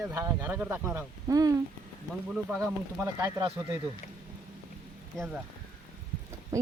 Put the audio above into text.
घराकडे टाकणार आहोत. मग बोलू बघा, मग तुम्हाला काय त्रास होतोय तो त्याचा.